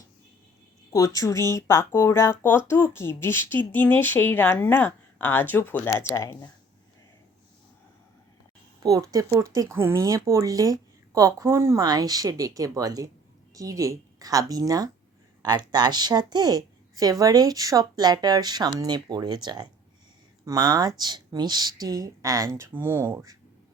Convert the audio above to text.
কচুরি, পাকোড়া, কত কি! বৃষ্টির দিনে সেই রান্না আজও ভোলা যায় না। পড়তে পড়তে ঘুমিয়ে পড়লে কখন মা এসে ডেকে বলে, কী রে, খাবি না? আর তার সাথে ফেভারেট সব প্ল্যাটার সামনে পড়ে যায়, মাছ, মিষ্টি অ্যান্ড মোর।